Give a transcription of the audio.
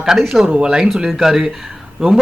கடைசியில் ஒரு லைன் சொல்லியிருக்காரு. ரொம்ப.